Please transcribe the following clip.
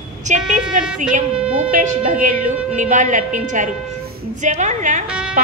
Chhattisgarh CM Bhupesh బఘేల్లు నివాళులర్పించారు. జవాన్ల.